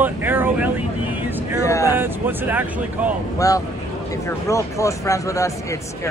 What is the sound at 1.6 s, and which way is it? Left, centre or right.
Speech, centre.